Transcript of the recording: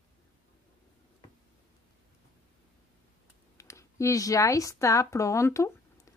E já está pronto.